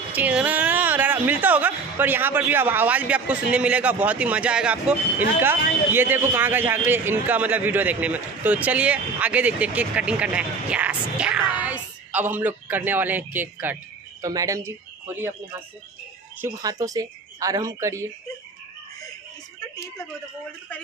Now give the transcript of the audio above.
मिलता होगा, पर यहाँ पर भी अब आवाज़ भी आपको सुनने मिलेगा, बहुत ही मज़ा आएगा आपको इनका। ये देखो कहाँ का झाँक रही है इनका, मतलब वीडियो देखने में। तो चलिए आगे देखते हैं, केक कटिंग करना है। यस, अब हम लोग करने वाले हैं केक कट। तो मैडम जी खोलिए अपने हाथ से, शुभ हाथों से आरंभ करिए। इसमें तो टेप लगा हुआ था, वो बोले तो पहले।